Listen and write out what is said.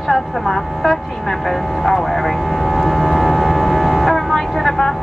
As the mask 13 members are wearing. A reminder that masks